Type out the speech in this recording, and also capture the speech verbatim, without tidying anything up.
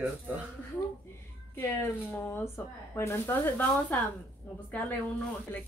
Cierto. Qué hermoso. Bueno, entonces vamos a buscarle uno que le